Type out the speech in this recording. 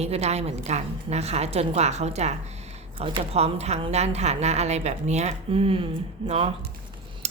ก็ได้เหมือนกันนะคะ จนกว่าเขาจะพร้อมทางด้านฐานะอะไรแบบเนี้ยเนาะ